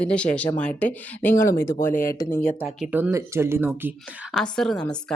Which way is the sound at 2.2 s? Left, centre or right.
Centre.